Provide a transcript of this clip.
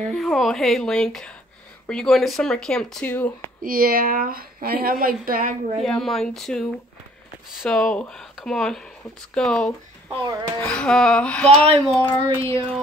Oh, hey, Link. Were you going to summer camp too? Yeah, I have my bag ready. Yeah, mine too. So, come on, let's go. Alright. Bye, Mario.